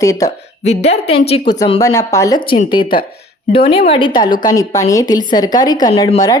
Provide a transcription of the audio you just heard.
विद्यार्थ्यांची कुचंबना, पालक चिंतेत. डोणेवाडी, तालुका निपाणी येथील सरकारी कन्नड मराठी.